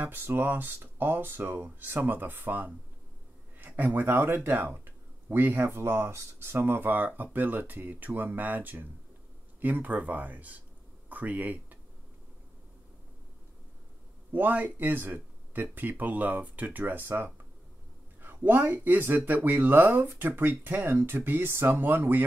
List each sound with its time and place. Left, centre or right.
0.0 s speech: right
4.6 s a sound: right
5.6 s speech: right
14.3 s speech: right